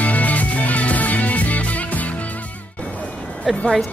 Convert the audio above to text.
Advice.